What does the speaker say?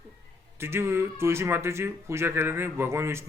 तिची तुळशी मातेची पूजा केल्याने भगवान विष्णू.